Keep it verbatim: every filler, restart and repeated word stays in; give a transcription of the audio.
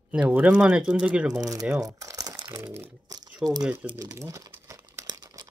네, 오랜만에 쫀득이를 먹는데요. 오, 추억의 쫀득이.